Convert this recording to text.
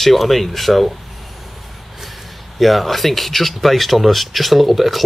See what I mean? So, yeah, I think just based on us, just a little bit of